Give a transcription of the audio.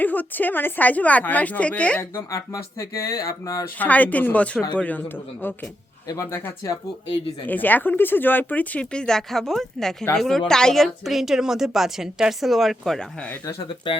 হচ্ছে মানে সাইজ হবে 8 মাস থেকে একদম 8 মাস থেকে আপনার 3.5 বছর পর্যন্ত। ওকে, এবার দেখাচ্ছি আপু এই ডিজাইন। এই যে এখন কিছু জয়পুরি থ্রি পিস দেখাবো। দেখেন, এগুলো টাইগার প্রিন্টের মধ্যে পাচ্ছেন, টার্সেল ওয়ার্ক করা। হ্যাঁ, এটার সাথে।